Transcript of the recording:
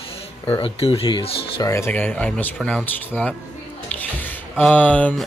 Or agoutis. Sorry, I think I mispronounced that.